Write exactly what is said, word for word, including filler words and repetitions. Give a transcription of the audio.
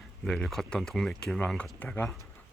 늘 걷던 동네 길만 걷다가.